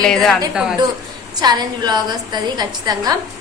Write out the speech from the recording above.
లేదు, అంత food challenge vlog వస్తుంది ఖచ్చితంగా.